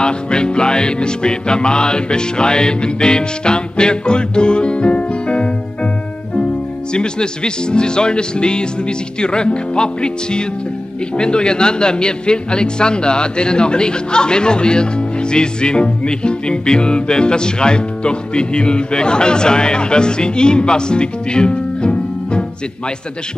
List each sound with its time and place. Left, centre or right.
0.0 s music: left
6.3 s a man's voice: left